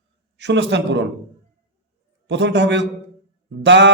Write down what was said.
শূন্যস্থান পূরণ। প্রথমটা হবে দা।